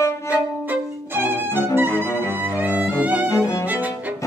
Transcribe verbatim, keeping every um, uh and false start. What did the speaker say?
(no speech)